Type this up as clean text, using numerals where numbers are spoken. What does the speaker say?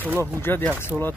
Сола ҳуҷҷат яксола.